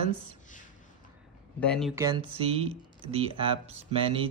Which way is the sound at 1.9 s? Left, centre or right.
Centre.